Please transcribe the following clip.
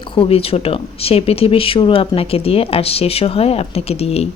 খুবই ছোট। সেই পৃথিবীর শুরু আপনাকে দিয়ে আর শেষও হয় আপনাকে দিয়েই।